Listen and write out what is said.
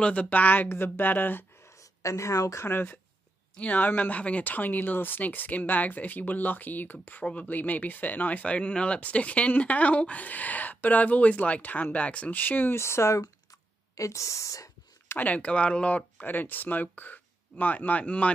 The bag, the better, and how kind of, you know, I remember having a tiny little snakeskin bag that if you were lucky, you could probably maybe fit an iPhone and a lipstick in now. But I've always liked handbags and shoes, so it's, I don't go out a lot, I don't smoke. My